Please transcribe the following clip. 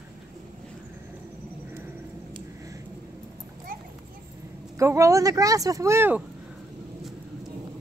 Go roll in the grass with Woo.